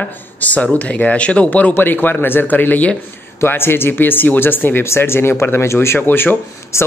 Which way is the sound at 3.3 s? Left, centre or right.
Left.